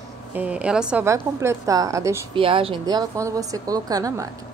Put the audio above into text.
Ela só vai completar a desfiagem dela quando você colocar na máquina.